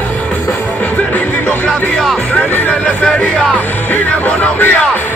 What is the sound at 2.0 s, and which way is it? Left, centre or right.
Music, centre.